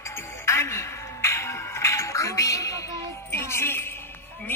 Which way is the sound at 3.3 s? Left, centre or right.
Left.